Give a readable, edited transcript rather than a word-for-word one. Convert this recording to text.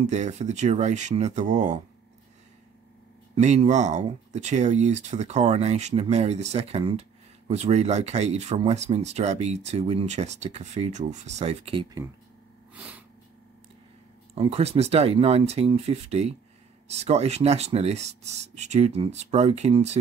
There for the duration of the war. Meanwhile, the chair used for the coronation of Mary II was relocated from Westminster Abbey to Winchester Cathedral for safekeeping. On Christmas Day 1950, Scottish nationalists students broke into